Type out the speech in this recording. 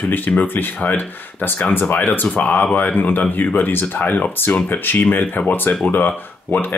Natürlich die Möglichkeit, das Ganze weiter zu verarbeiten und dann hier über diese Teilen-Option per Gmail, per WhatsApp oder whatever.